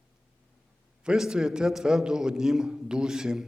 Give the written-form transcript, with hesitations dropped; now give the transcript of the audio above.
Ви стоїте твердо в однім дусі.